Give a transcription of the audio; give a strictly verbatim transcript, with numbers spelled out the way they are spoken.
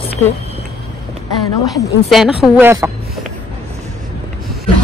Parce que أنا واحد الإنسانة خوافه.